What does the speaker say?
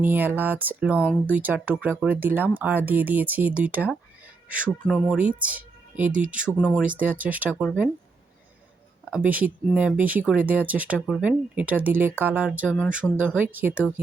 এলাচ, লং 2-4 টুকরা করে দিলাম। আর দিয়ে দিয়েছি দুইটা শুকনো মরিচ। এই দুই শুকনো মরিচ দেওয়ার চেষ্টা করবেন, বেশি বেশি করে দেওয়ার চেষ্টা করবেন। এটা দিলে কালার যেমন সুন্দর হয়, খেতেও।